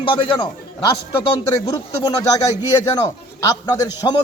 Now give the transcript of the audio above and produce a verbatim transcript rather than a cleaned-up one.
ভাবে যেন রাষ্ট্রতন্ত্রের গুরুত্বপূর্ণ জায়গায় গিয়ে যেন আপনাদের সমস্ত।